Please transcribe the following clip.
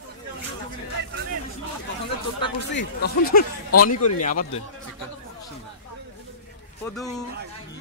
তখন যে চোখটা করছি তখন অনই করিনি, আবার দে একটা। পদু।